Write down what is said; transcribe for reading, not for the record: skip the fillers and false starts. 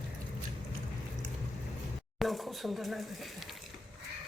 খুব সুন্দর লাগবে খেতে।